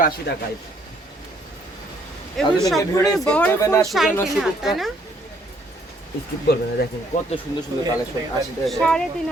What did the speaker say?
80 টাকায়। এগুলো সবগুলো বড় ফুল 3.5 হাত, তাই না? স্কিপ করবেন না, দেখেন কত সুন্দর সুন্দর কালেকশন, 80 টাকা। 3.5।